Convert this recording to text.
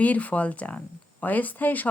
ফল চান। অস্থায়ী।